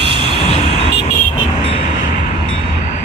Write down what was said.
(no speech)